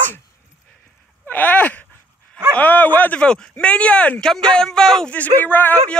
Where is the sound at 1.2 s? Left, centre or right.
Left.